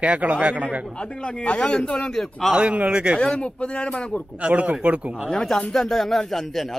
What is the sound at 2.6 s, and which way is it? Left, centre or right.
Speech, right.